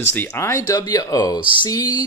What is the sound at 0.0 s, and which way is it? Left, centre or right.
Speech, left.